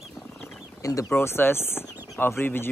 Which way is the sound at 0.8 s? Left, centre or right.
Left.